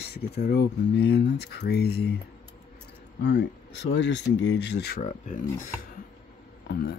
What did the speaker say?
To get that open, man, that's crazy. Alright, so I just engaged the trap pins on that.